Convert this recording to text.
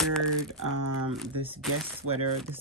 This Guess sweater. This